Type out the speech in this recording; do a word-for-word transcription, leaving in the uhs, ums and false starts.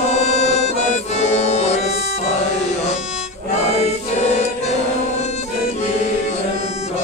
Ein frohes Feiern, reiche Ernte jedem.